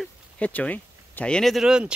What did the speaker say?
했죠. 자, 얘네들은.